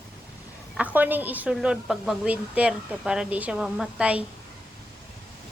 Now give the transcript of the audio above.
Ako ning isulod pag mag-winter kay para di siya mamatay.